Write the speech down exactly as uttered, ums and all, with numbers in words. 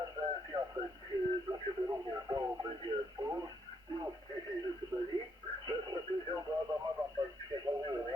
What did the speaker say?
Jacek, dla Ciebie również do B G Puls, plus dziesięć decybeli. S P pięćdziesiąt do Adam Adam, tak jak mówiłem.